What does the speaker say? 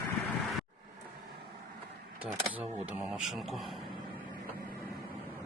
Так, заводимо машинку.